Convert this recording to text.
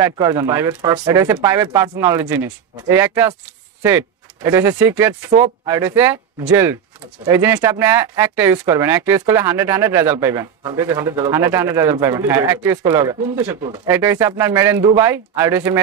Tight করার জন্য। এটা হচ্ছে প্রাইভেট পার্সোনাল জিনিস। এই একটা সেট, এটা হচ্ছে সিক্রেট সোপ আর এটা হচ্ছে জেল। এই জিনিসটা আপনি একটা ইউজ করবেন, একটা ইউজ করলে 100 100 রেজাল্ট পাইবেন। 100 100 রেজাল্ট পাইবেন। হ্যাঁ, একটা ইউজ করলে হবে। কোন দেশের প্রোডাক্ট? এটা হচ্ছে আপনার মেড ইন দুবাই আর এটা হচ্ছে।